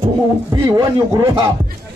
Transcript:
To be when you grow up.